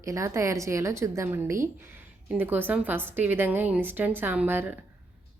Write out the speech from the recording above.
ఎలా తయారు చేయాలో చూద్దామండి. ఇందుకోసం ఫస్ట్ ఈ విధంగా ఇన్స్టెంట్ సాంబార్.